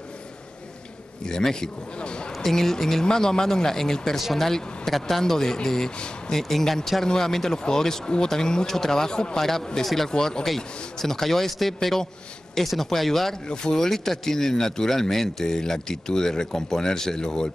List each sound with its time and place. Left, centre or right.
1.2 s speech: centre
2.3 s speech: centre; by 6.3 s left
6.3 s speech: centre
9.4 s speech: centre
13.5 s speech: centre
13.8 s speech: centre